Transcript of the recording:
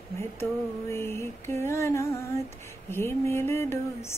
मैं तो एक अनाथ, ये मेल दोस्त।